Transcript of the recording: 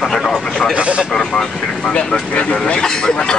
Anda kami persilakan turun.